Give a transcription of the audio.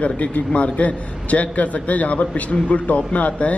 करके किक मार के चेक कर सकते हैं, जहाँ पर पिस्टन बिल्कुल टॉप में आता है।